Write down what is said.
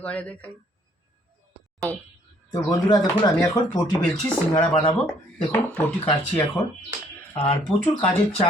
করে দেখাই। তো বন্ধুরা দেখুন, আমি এখন পটি বেলছি, সিঙ্গারা বানাবো। দেখুন পটি কাটছি এখন, আর প্রচুর কাজের চাপ।